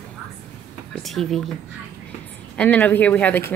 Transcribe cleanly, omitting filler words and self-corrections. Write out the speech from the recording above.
The TV. And then over here we have the